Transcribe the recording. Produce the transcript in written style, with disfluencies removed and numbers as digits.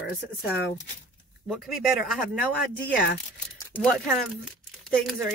So what could be better? I have no idea what kind of things are